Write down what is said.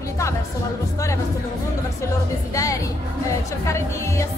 Verso la loro storia, verso il loro mondo, verso i loro desideri, cercare di essere